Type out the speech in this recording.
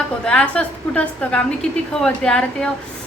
दाखवतोय. असंच कुठं असतं का? मी किती खवळते. अरे ते.